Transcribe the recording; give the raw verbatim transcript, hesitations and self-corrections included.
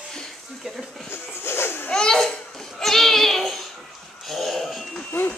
Look at her face.